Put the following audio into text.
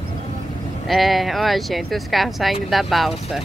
É, ó, gente, os carros saindo da balsa.